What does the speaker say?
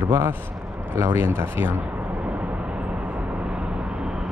La orientación.